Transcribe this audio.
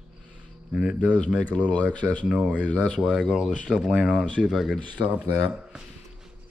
And it does make a little excess noise. That's why I got all this stuff laying on to see if I could stop that.